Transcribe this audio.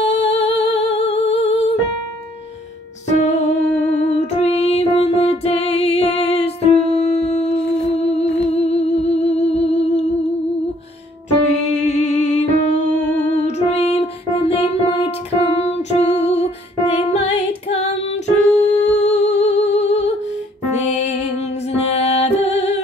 So dream when the day is through. Dream, oh dream, and they might come true, they might come true. Things never